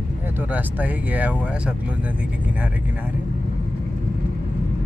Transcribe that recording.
ये तो रास्ता ही गया हुआ है सतलुज नदी के किनारे किनारे।